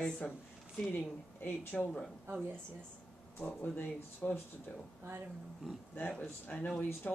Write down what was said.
From feeding 8 children. Oh, yes, yes. What were they supposed to do? I don't know. That was, I know he's told.